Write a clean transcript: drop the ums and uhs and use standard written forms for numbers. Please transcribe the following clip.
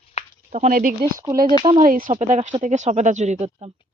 তখন এদিক দিয়ে স্কুলে যেতাম আর এই সবেদা গাছটা থেকে সবেদা চুরি করতাম।